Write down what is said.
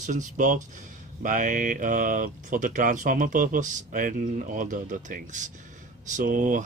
Box by for the transformer purpose and all the other things. So.